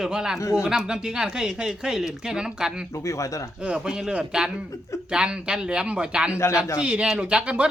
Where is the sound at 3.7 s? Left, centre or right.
Centre.